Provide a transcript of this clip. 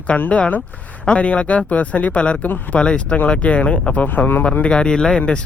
കണ്ടു കാണും. ആ കാര്യങ്ങളൊക്കെ പേഴ്സണലി പലർക്കും പല ഇഷ്ടങ്ങളൊക്കെയാണ്. അപ്പം അതൊന്നും പറഞ്ഞിട്ട് കാര്യമില്ല. എന്റെ